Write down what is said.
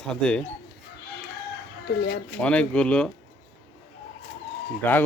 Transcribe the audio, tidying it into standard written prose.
ছাদে অনেকগুলো ড্রাগন।